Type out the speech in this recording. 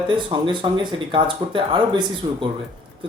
সঙ্গে সঙ্গে সেটি কাজ করতে আরও বেশি শুরু করবে। তো।